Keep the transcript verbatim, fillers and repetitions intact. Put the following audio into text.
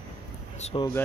So.